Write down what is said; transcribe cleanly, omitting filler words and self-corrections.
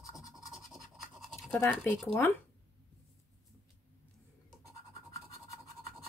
For that big one.